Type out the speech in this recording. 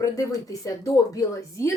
Придивитися до Білозір.